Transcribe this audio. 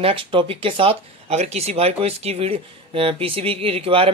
Next topic के साथ। अगर किसी भाई को इसकी वीडियो पीसीबी की रिक्वायरमेंट।